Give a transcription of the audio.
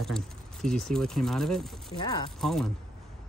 Did you see what came out of it? Yeah. Pollen.